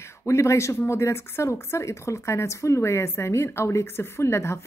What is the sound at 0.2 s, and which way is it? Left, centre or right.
A woman's voice, left.